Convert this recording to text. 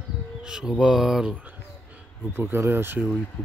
সবার উপকারে আসে ওই।